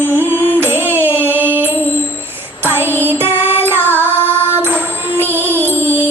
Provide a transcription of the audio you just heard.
പൈതലാമുണ്ണി.